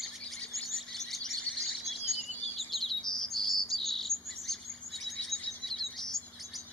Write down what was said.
(no speech)